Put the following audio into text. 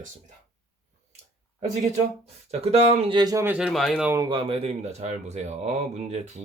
였습니다. 할 수 있겠죠? 자, 그 다음 이제 시험에 제일 많이 나오는 거 한번 해드립니다. 잘 보세요. 문제 두